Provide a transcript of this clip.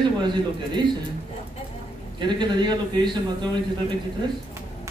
Le voy a decir lo que dice. ¿Quiere que le diga lo que dice Mateo 23, 23?